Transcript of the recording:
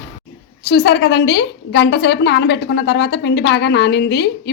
చూసారు కదండి, గంట సేపు నానబెట్టుకున్న తర్వాత పిండి బాగా నానింది.